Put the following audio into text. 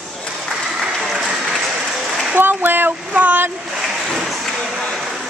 Come on, Will, come on.